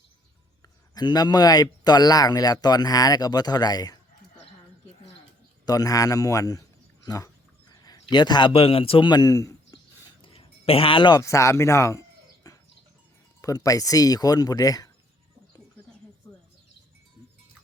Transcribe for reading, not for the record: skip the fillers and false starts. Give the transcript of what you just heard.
อันมาเมื่อยตอนล้างนี่แหละ ตอนหานี่ก็บ่เท่าใด ตอนหามันเก็บง่าย ตอนหาน่ะม่วนเนาะ เดี๋ยวถ้าเบิ่งอันซุมมันไปหารอบสามพี่น้อง เพิ่นไปสี่คนพุ้นเด้